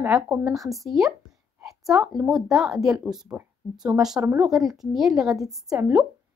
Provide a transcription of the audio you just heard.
معكم من 5 أيام حتى المدة ديال الأسبوع. نتوما شرملوا غير الكمية اللي غادي تستعملوا.